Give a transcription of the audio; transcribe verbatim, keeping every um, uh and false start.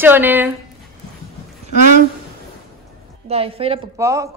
Mm. Dai, fai la popò.